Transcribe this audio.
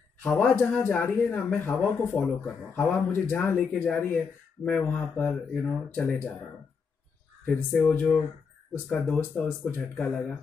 हवा जहाँ जा रही है ना, मैं हवा को फॉलो कर रहा हूँ, हवा मुझे जहाँ लेके जा रही है मैं वहाँ पर चले जा रहा हूँ। फिर से वो जो उसका दोस्त था उसको झटका लगा।